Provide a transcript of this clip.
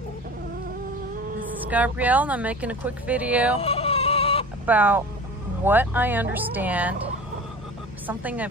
This is Gabrielle, and I'm making a quick video about what I understand, something I've